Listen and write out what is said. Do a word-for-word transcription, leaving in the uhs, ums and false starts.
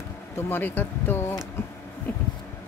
どうもありがとう。